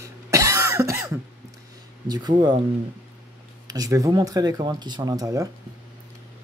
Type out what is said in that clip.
Du coup, je vais vous montrer les commandes qui sont à l'intérieur.